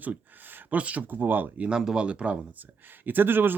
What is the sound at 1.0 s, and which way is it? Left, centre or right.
Speech, right.